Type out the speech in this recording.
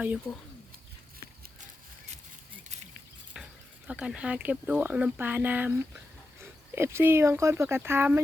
อยู่พุ พากันหาเก็บด้วงนำป่าหนาม FC บางคนเพิ่นก็ถามมา